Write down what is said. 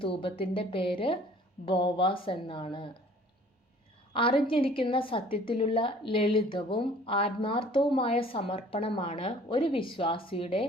സ്തൂപത്തിന്റെ പേര് ബോവാസ് എന്നാണ്. അറിഞ്ഞിരിക്കുന്ന സത്യത്തിലുള്ള ലളിതവും ആത്മാർത്ഥവുമായ സമർപ്പണമാണ് ഒരു വിശ്വാസിയുടെ.